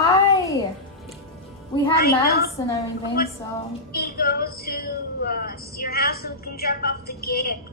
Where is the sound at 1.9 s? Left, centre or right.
Left.